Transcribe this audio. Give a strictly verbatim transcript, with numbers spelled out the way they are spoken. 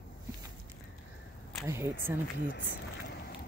I hate centipedes.